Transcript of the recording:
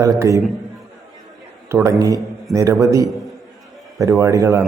തലക്കയും തുടങ്ങി നിരവധി പരിപാടികളാണ്.